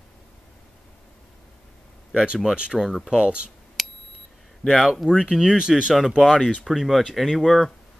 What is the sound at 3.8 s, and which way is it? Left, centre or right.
Beep, centre.